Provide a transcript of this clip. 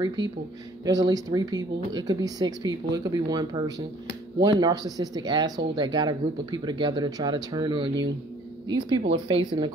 Three people. There's at least three people. It could be six people. It could be one person. One narcissistic asshole that got a group of people together to try to turn on you. These people are facing the